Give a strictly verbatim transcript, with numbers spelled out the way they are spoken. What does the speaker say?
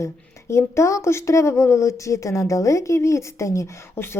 Їм також треба було летіти на далекій відстані у.